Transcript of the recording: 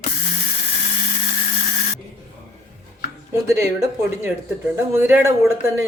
മുതിരയുടെ പൊടിഞ്ഞെടുത്തിട്ടുണ്ട്. മുതിരയുടെ കൂടെ തന്നെ.